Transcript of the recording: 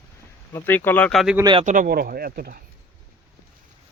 তো এই কলার কাঁদিগুলো এতটা বড় হয়, এতটা।